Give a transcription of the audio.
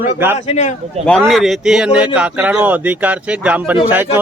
ગામની રેતી અને કાંકરાનો અધિકાર છે ગ્રામ પંચાયતનો.